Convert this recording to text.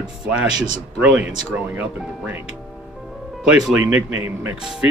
Flashes of brilliance growing up in the rink. Playfully nicknamed